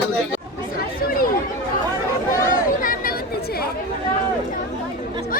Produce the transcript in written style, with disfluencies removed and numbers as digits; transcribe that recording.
শাশুড়ি রান্না করতেছে।